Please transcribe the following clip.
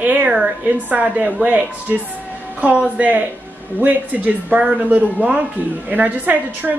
Air inside that wax just caused that wick to just burn a little wonky, and I just had to trim